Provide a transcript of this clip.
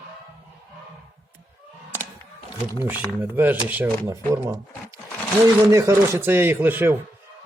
Крупнющий медвежий, ще одна форма. Ну і вони хороші, це я їх лишив.